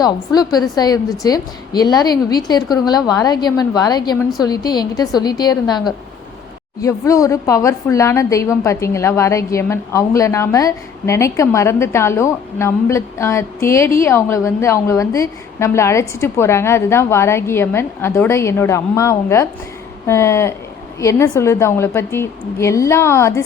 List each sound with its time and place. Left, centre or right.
0.0 s a woman's voice: centre